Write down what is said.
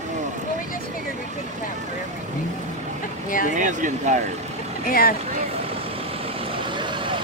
Well, we just figured we couldn't tap for everything. Yeah. Your hand's getting tired. Yeah.